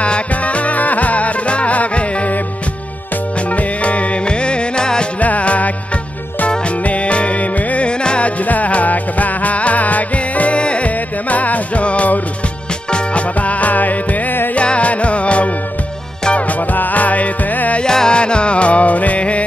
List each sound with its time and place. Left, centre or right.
0.0 s music: left
3.4 s music: left
5.2 s music: left
6.8 s music: left
8.0 s music: left
8.4 s music: left
14.5 s music: left
17.8 s music: centre; by 19.4 s left